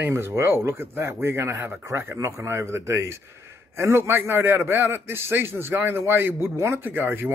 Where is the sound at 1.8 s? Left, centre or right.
Right.